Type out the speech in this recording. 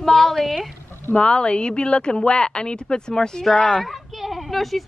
Molly. Molly, you be looking wet. I need to put some more straw. No, she's